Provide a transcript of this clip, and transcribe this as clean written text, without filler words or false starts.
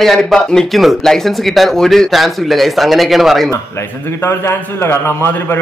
ഞാനിപ്പോ നിൽക്കുന്നത്. ലൈസൻസ് കിട്ടാൻ ഒരു ചാൻസും ഇല്ല ഗൈസ്, അങ്ങനെയൊക്കെയാണ് പറയുന്നത്. ലൈസൻസ് കിട്ടാൻ ഒരു ചാൻസും ഇല്ല, കാരണം അമ്മാതിരി.